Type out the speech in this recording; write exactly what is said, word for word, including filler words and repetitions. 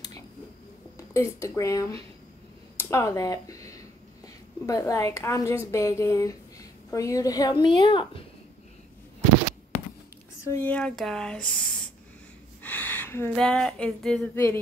Instagram, all that. But like, I'm just begging for you to help me out. So yeah, guys, that is this video.